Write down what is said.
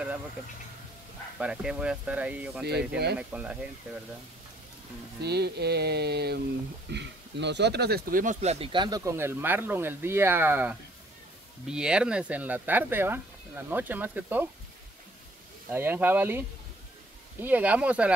¿Verdad? Porque ¿para qué voy a estar ahí yo contradiciéndome con la gente, verdad? Sí, nosotros estuvimos platicando con el Marlon el día viernes en la tarde, ¿va? En la noche más que todo, allá en Jabalí. Y llegamos a la